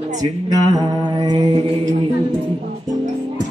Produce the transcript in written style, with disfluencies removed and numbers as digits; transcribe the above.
Tonight.